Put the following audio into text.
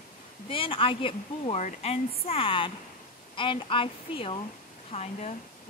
Then I get bored and sad, and I feel kinda